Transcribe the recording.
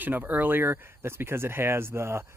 Of earlier. That's because it has the